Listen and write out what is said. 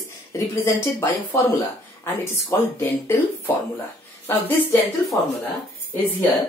Represented by a formula, and it is called dental formula. Now this dental formula is here.